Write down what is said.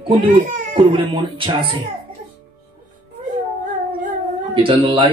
Kuntu kuribole mon ichha ase? Eternal life.